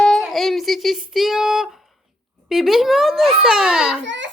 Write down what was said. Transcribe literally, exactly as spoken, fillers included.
Emzik istiyor. Bebek mi oldun sen?